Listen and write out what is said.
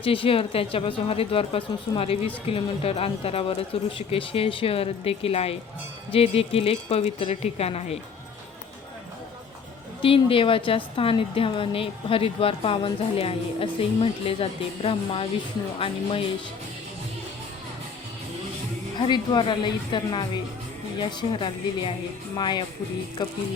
चे शहर त्याच्यापासून हरिद्वारपासून सुमारे 20 किलोमीटर अंतरावरच ऋषिकेश हे शहर देखील आहे, जे देखील एक पवित्र ठिकाण आहे. तीन देवाच्या सानिध्याने हरिद्वार पावन झाले आहे असेही म्हटले जाते. ब्रह्मा, विष्णू आणि महेश. हरिद्वाराला इतर नावे या शहराला दिली आहेत. मायापुरी, कपिल.